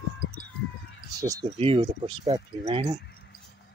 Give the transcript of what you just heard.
It's just the view, the perspective, ain't it?